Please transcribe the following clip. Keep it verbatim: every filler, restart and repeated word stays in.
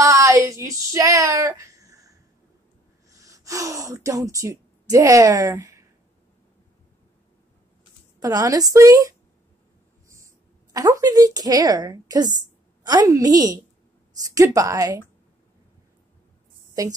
Lies you share. Oh, don't you dare. But honestly, I don't really care, 'cause I'm me. So goodbye. Thanks.